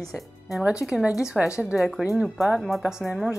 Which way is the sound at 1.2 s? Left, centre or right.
Centre.